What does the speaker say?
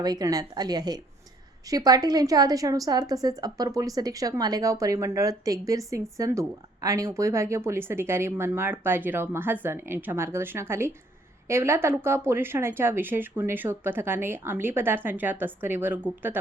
कारवाई करण्यात आली आहे. श्री पाटील यांच्या आदेशानुसार तसेच अप्पर पोलीस अधीक्षक मालेगाव परिमंडळ तेगबीर सिंग संधू आणि उपविभागीय पोलीस अधिकारी मनमाड बाजीराव महाजन यांच्या मार्गदर्शनाखाली येवला तालुका पोलीस ठाण्याच्या विशेष गुन्हे शोध पथकाने अंमली पदार्थांच्या तस्करीवर गुप्त.